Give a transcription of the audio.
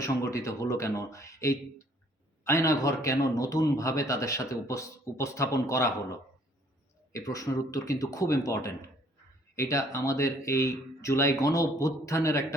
সংগঠিত হলো কেন? এই আয়নাঘর কেন নতুনভাবে তাদের সাথে উপস্থাপন করা হলো? এই প্রশ্নের উত্তর কিন্তু খুব ইম্পর্ট্যান্ট। এটা আমাদের এই জুলাই গণ অভ্যুত্থানের একটা।